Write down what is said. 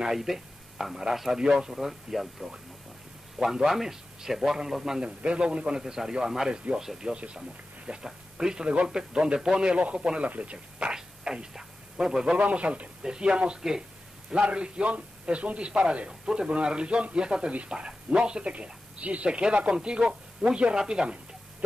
A y B. Amarás a Dios, ¿verdad? Y al prójimo. Cuando ames, se borran los mandamientos. ¿Ves lo único necesario? Amar es Dios, Dios es amor. Ya está. Cristo de golpe, donde pone el ojo, pone la flecha. ¡Paz! Ahí está. Bueno, pues volvamos al tema. Decíamos que la religión es un disparadero. Tú te pones una religión y esta te dispara. No se te queda. Si se queda contigo, huye rápidamente.